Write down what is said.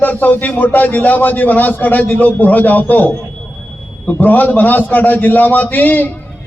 સૌથી મોટા જિલ્લામાં જે બનાસકાંઠા જિલ્લો બૃહદ આવતો, તો બૃહદ બનાસકાંઠા જિલ્લામાંથી.